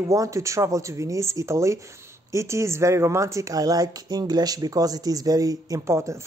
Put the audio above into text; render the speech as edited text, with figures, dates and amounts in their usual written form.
Want to travel to Venice, Italy. It is very romantic. I like English because it is very important.